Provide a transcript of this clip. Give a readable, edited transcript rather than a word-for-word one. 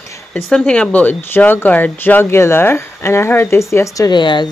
It's something about jug or jugular, and I heard this yesterday as